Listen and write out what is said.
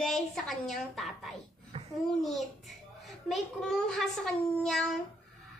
Sa kanyang tatay. Ngunit may kumuha sa kanyang.